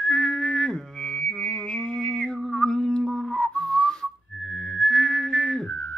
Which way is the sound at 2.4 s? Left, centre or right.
Centre.